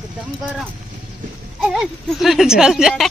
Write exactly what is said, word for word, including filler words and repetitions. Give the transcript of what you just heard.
एकदम गरम। जल जाए।